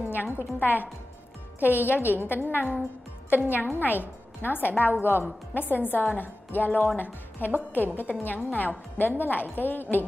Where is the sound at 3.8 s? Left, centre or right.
Left.